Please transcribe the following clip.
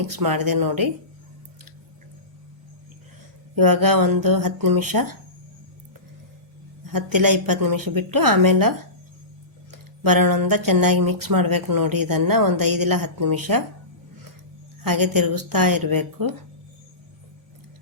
Mix ಮಾಡಿದೆ ನೋಡಿ. ಇವಾಗ ಒಂದು 10 ನಿಮಿಷ, 10 ಇಲ್ಲ 20 ನಿಮಿಷ ಬಿಟ್ಟು ಆಮೇಲೆ ಬರೋಣಂದ ಚೆನ್ನಾಗಿ ಮಿಕ್ಸ್ ಮಾಡಬೇಕು ನೋಡಿ. ಇದನ್ನು ಒಂದು 5 ಇಲ್ಲ 10 ನಿಮಿಷ ಹಾಗೆ ತಿರುಗಿಸ್ತಾ ಇರಬೇಕು.